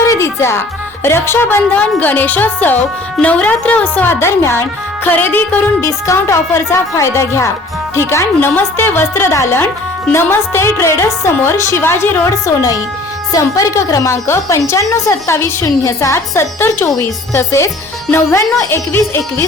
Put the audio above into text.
खरेदीचा. रक्षाबंधन, गणेशोत्सव, नवरात्र उत्सवादरम्यान खरेदी करून डिस्काउंट ऑफरचा फायदा घ्या. ठिकाण नमस्ते वस्त्रदालन, नमस्ते ट्रेडर्स समोर, शिवाजी रोड, सोनई. संपर्क क्रमांक 9527077024 तसेच 992121.